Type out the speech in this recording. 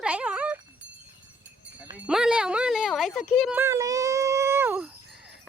ไหนหรอ มาแล้วมาแล้วไอศครีมมาแล้ว